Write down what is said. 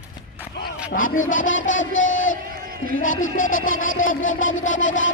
Tapi pada Tasik tidak bisa tetap atas kembali.